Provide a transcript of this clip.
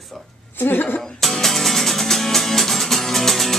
Fuck.